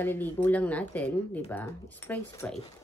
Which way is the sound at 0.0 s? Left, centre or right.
Centre.